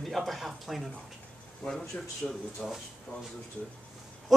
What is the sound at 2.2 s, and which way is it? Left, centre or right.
Speech, centre.